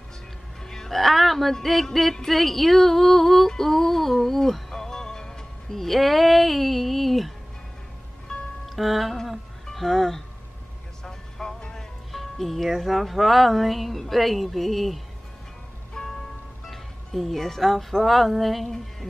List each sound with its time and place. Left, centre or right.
0.7 s music: centre
8.3 s music: centre
8.6 s music: centre
9.7 s speech: centre
11.1 s music: centre
12.1 s music: centre
12.7 s speech: centre
16.0 s music: left
16.6 s speech: centre